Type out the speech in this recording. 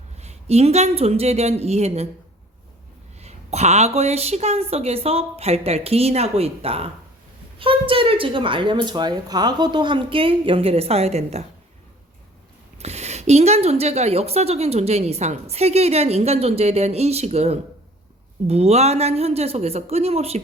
인간 존재에 대한 이해는 과거의 시간 속에서 발달, 기인하고 있다. 현재를 지금 알려면 저 아이의 과거도 함께 연결해서 해야 된다. 인간 존재가 역사적인 존재인 이상 세계에 대한 인간 존재에 대한 인식은 무한한 현재 속에서 끊임없이.